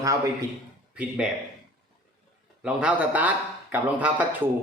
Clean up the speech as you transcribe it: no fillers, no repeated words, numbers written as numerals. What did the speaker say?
เท้าไปผิดแบบ รองเท้าสตาร์ทกับรองเท้าคัชชู